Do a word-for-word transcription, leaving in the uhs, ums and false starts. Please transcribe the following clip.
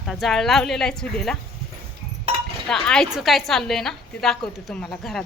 आता जाळ लावलेला आहे चुलीला. आता आईचं काय चाललंय ना ते दाखवते तुम्हाला घरात.